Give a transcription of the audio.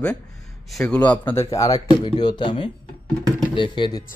সেগুলো আপনাদেরকে আর একটা ভিডিওতে আমি দেখিয়ে দিচ্ছি।